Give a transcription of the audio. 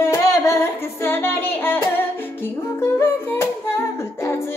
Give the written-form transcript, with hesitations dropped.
れば重なり合う記憶は点が二つ。